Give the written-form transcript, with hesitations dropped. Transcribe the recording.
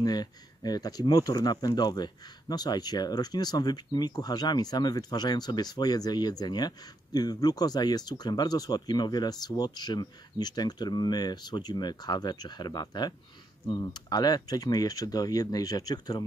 Taki motor napędowy. No słuchajcie, rośliny są wybitnymi kucharzami, same wytwarzają sobie swoje jedzenie. Glukoza jest cukrem bardzo słodkim, o wiele słodszym niż ten, którym my słodzimy kawę czy herbatę. Ale przejdźmy jeszcze do jednej rzeczy, którą